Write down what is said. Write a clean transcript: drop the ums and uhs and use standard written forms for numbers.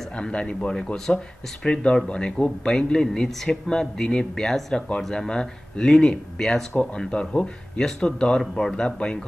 आम्दानी बढेको छ। स्प्रेड दर भनेको बैंकले निक्षेपमा दिने ब्याज र कर्जामा लिने ब्याजको अन्तर हो। यस्तो दर बढ्दा बैंक।